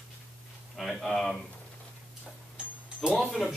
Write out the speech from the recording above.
All right, they'll often